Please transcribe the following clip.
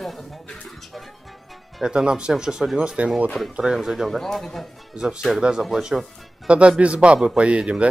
От 1 до 5 человек. Это нам 7690, и мы вот втроем зайдем, да? Да. За всех, да, заплачу. Тогда без бабы поедем, да?